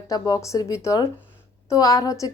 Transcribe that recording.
একটা বক্সের ভিতর। তো আর হচ্ছে।